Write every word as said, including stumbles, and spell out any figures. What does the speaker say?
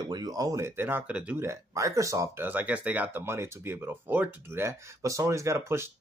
Where you own it. They're not gonna do that. Microsoft does. I guess they got the money to be able to afford to do that. But Sony's gotta push.